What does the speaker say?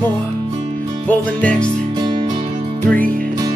More for the next 3.